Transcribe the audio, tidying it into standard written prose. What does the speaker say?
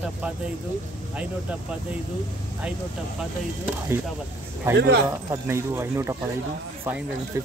15, 515, 515 double. 515, 515, 515.